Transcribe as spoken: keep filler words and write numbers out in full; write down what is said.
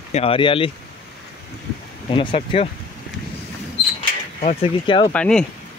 यहाँ हरियाली हुन सक्थ्यो। पर्छ कि क्या हो पानी।